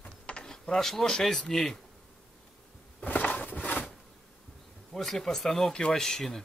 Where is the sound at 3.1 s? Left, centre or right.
Left.